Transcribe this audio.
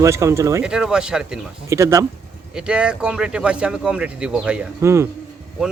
বয়স কেমন চলে ভাই? এটারও বয়স 3.5 মাস। এটার দাম? এটা কম রেটে পাইছি, আমি কম রেটে দিব ভাইয়া।